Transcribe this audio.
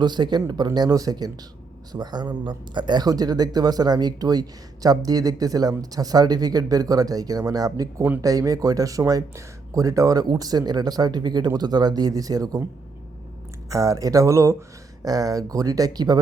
Second, পরে nano second. সুবহানাল্লাহ। আর এখন যেটা দেখতে পাচ্ছেন, আমি একটু ওই চাপ দিয়ে দেখতেছিলাম সার্টিফিকেট বের করা যায় কিনা, মানে আপনি কোন টাইমে কয়টার সময় ঘড়ি টাওয়ারে উঠছেন, এটা একটা সার্টিফিকেটের মতো তারা দিয়ে দিছে এরকম। আর এটা হলো ঘড়িটা কীভাবে।